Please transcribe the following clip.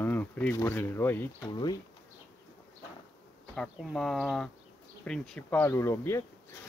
În frigurile roicului. Acum, principalul obiect.